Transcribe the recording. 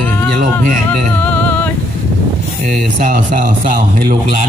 อย่าลมแห้งเด้อ เศร้า เศร้า เศร้า ให้ลูกหลาน